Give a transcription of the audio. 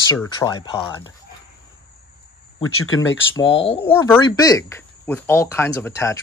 Tripod, which you can make small or very big with all kinds of attachments.